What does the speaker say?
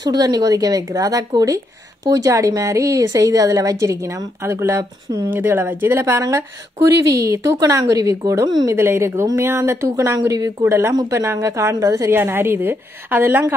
சுடுதண்ணி கொதிக்க வைக்கிற அதை கூடி பூச்சாடி மாதிரி செய்து அதில் வச்சிருக்கணும். அதுக்குள்ளே இதுகளை வச்சு இதில் பாருங்க, குருவி தூக்கணாங்குருவி கூடும் இதில் இருக்குது. உண்மையாக அந்த தூக்கணாங்குருவி கூடெல்லாம் இப்போ நாங்கள் காண்றது சரியான அரிது. அதெல்லாம்.